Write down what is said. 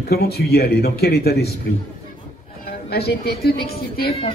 Comment tu y es allée? Dans quel état d'esprit? J'étais toute excitée.